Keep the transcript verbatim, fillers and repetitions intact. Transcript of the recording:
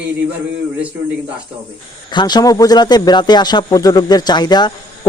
এই river view রেস্টুরেন্টে কিন্তু আসতে হবে। খানসামা উপজেলাতে বেড়াতে আসা পর্যটকদের চাহিদা।